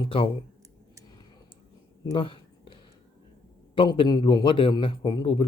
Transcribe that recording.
เก่า เนาะ ต้องเป็นหลวงพ่อเดิมนะผมดูเป็น